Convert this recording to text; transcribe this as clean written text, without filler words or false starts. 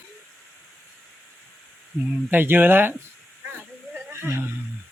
ได้เยอะแล้ว ค่ะได้เยอะ อ่า